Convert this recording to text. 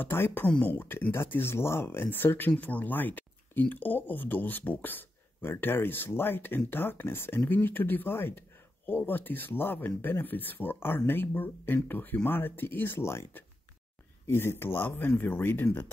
What I promote, and that is love and searching for light in all of those books, where there is light and darkness, and we need to divide. All what is love and benefits for our neighbor and to humanity is light. Is it love when we read in the